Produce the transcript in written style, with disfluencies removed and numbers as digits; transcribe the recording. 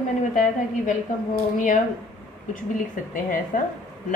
मैंने बताया था कि welcome home या कुछ भी लिख सकते हैं ऐसा।